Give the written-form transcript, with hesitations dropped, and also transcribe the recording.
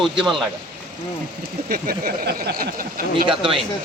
ఉద్యమంలాగా మీకు అర్థమైంది.